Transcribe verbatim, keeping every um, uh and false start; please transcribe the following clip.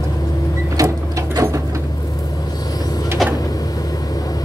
(no speech)